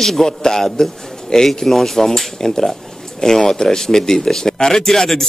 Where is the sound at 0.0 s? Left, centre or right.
Centre.